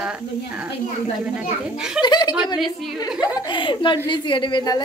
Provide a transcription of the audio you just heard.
के भन्नु आँटेको थिएँ? God bless you. God bless you अरे बेनालाई।